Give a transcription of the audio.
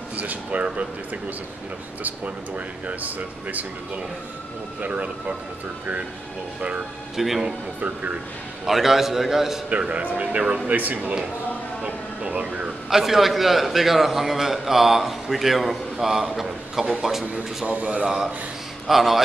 Position player, but do you think it was a disappointment the way you guys they seemed a little better on the puck in the third period, a little better? Do you mean in the third period? Our guys or their guys? Their guys. I mean, they seemed a little hungrier. I feel like they got a hung of it. We gave them a couple of pucks in the neutral zone, but I don't know.